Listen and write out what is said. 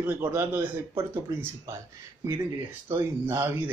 Recordando desde el puerto principal. Miren, yo ya estoy navideño.